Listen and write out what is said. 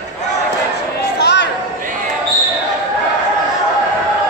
He's tired.